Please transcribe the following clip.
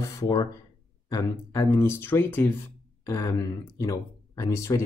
For administrative